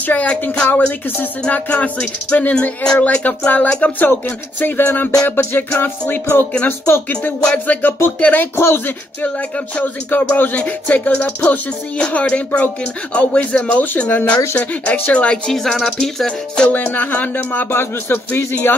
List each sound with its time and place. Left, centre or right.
0.0 s music: left
7.3 s music: centre
8.5 s music: left; by 14.4 s centre
14.6 s speech: centre
16.8 s music: left